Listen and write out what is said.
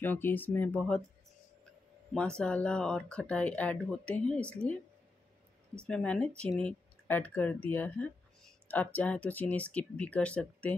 क्योंकि इसमें बहुत मसाला और खटाई ऐड होते हैं, इसलिए इसमें मैंने चीनी ऐड कर दिया है। आप चाहें तो चीनी स्किप भी कर सकते।